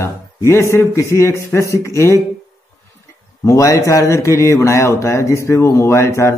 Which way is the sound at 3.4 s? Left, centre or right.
Left.